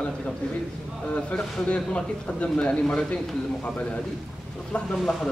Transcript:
قناة تي في. فريق حورية كوناكري تقدم يعني مرتين في المقابلة هذه، في لحظة من اللحظات.